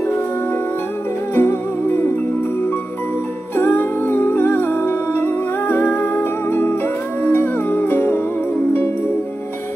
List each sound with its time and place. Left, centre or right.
1.3 s music: left
3.5 s music: left